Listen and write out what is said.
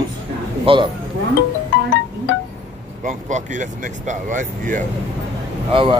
Hold up. Bronx Park East, that's the next stop, right? Yeah. All right.